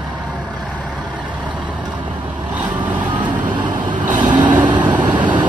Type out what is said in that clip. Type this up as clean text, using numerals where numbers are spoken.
(no speech)